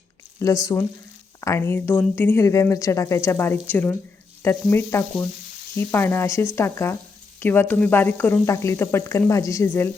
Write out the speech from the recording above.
लसूण आणि 2-3 हिरव्या मिरच्या टाकायच्या बारीक चिरून. त्यात मीठ टाकून ही पानं अशीच टाका किंवा तुम्ही बारीक करून टाकली तर पटकन भाजी शिजेल.